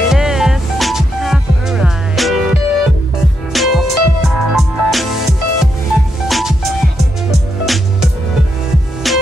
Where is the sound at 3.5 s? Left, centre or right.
Centre.